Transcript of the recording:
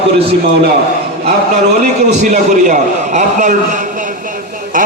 করেছি মাওলা, আপনার ওলিকে উসিলা করিয়া আপনার।